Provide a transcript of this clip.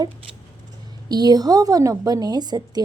ಯೆಹೋವನೊಬ್ಬನೇ ಸತ್ಯ.